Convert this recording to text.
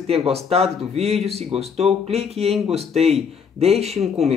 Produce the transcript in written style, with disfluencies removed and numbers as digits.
Tenha gostado do vídeo. Se gostou, clique em gostei, deixe um comentário.